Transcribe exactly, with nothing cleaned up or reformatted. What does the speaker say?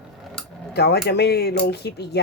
กะว่าจะไม่ลงคลิปอีกยาว